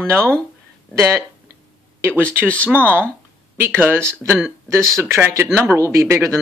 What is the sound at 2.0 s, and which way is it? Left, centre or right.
Speech, right.